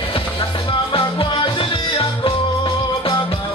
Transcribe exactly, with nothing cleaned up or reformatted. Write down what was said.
Nasimama kwa ajili yako Baba.